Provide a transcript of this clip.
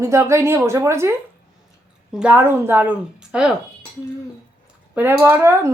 তরকারি নিয়ে বসে পড়েছি, দারুণ দারুণ। হ্যাঁ, পেটে বড়।